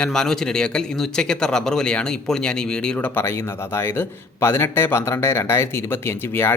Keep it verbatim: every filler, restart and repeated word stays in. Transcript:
ഞാൻ മനോജ് നെടിയേക്കൽ. ഇന്ന് ഉച്ചയ്ക്കത്തെ റബ്ബർ വിലയാണ് ഇപ്പോൾ ഞാൻ ഈ വീഡിയോയിലൂടെ പറയുന്നത്. അതായത് പതിനെട്ട് പന്ത്രണ്ട് രണ്ടായിരത്തി ഇരുപത്തിയഞ്ച് വ്യാഴ.